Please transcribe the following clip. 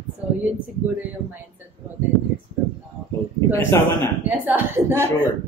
So, yun siguro yung mindset ko 10 years from now. Okay. May asawa na. May asawa na. Sure.